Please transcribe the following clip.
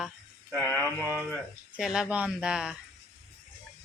చాలా బాగుందా?